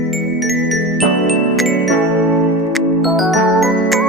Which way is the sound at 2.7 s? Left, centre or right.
Centre.